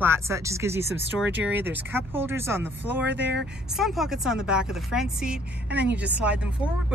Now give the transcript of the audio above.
Flat, so that just gives you some storage area. There's cup holders on the floor there, slump pockets on the back of the front seat, and then you just slide them forward.